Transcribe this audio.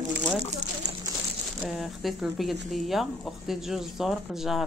هوات. خديت البيض ليا وخديت جوج زرق لجاري.